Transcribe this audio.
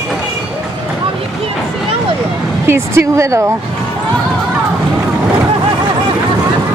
Oh, you can't see Elliot. He's too little.